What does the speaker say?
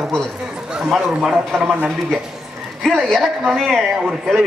போகுது. நம்மளால ஒரு மடத்தனமான நம்பிக்கை. கீழே இறக்கணுன்னே ஒரு கிழவி.